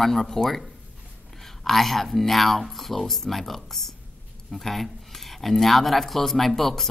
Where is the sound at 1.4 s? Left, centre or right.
Centre.